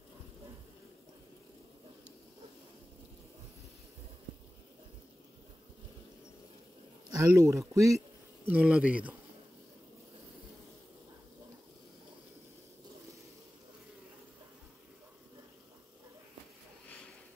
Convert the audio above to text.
Allora, qui non la vedo.